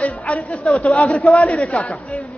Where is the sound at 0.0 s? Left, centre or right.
Left.